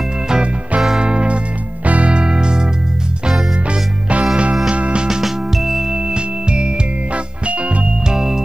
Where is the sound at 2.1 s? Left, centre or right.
Right.